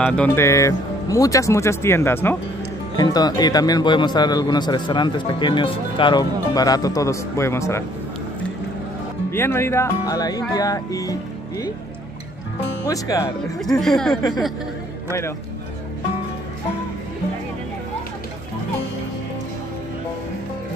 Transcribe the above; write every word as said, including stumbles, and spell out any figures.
Donde muchas, muchas tiendas, ¿no? Entonces, y también voy a mostrar algunos restaurantes pequeños, caro, barato, todos voy a mostrar. Bienvenida a la India y... y Pushkar. Bueno.